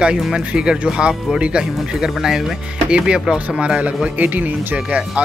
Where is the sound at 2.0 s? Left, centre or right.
Centre.